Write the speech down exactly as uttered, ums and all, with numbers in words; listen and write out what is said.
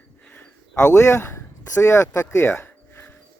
Але це таке.